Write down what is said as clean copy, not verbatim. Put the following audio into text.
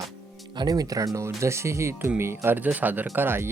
आणि मित्रांनो, जसेही तुम्ही अर्ज सादर करा.